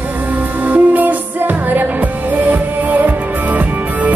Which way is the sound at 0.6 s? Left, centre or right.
Right.